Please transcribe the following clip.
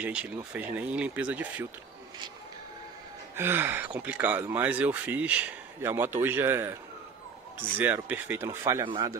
Gente, ele não fez nem limpeza de filtro. Complicado, mas eu fiz e a moto hoje é zero, perfeita, não falha nada.